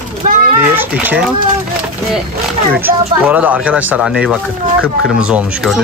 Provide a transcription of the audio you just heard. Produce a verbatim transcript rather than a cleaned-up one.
Bir, iki, üç. Bu arada arkadaşlar anneye bakın. Kıpkırmızı olmuş gördünüz.